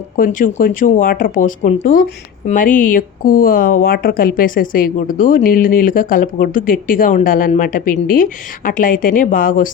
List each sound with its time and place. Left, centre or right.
0.2 s a woman's voice: left